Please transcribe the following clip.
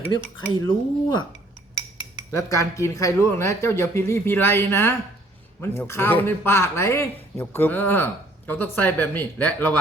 เรียกว่าไข่ลวก แล้วการกินไข่ลวกนะ เจ้าอย่าพิรี้พิไรนะ มันคาวในปากไหน ยกกึบ เจ้าต้องใส่แบบนี้ และระวัง